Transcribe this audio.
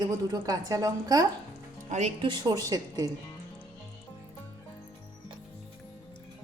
দেবো দুটো কাঁচা লঙ্কা আর একটু সর্ষের তেল।